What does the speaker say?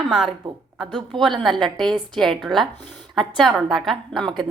മാറിപ്പോവും. അതുപോലെ നല്ല ടേസ്റ്റി ആയിട്ടുള്ള അച്ചാറുണ്ടാക്കാൻ നമുക്കിന്ന്.